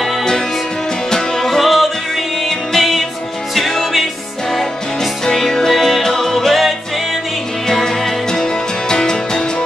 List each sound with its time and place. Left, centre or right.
0.0 s music: centre
5.2 s music: centre